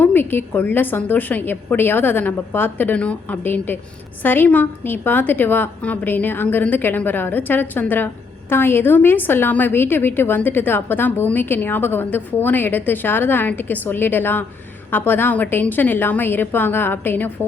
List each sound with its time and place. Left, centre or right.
0.0 s a woman's voice: left